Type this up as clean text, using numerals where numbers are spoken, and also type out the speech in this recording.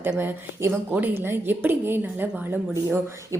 இவன் கூட எல்லாம் எப்படிங்க என்னால் வாழ முடியும்?